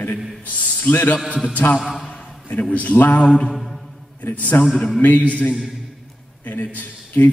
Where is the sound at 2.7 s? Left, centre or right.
Left.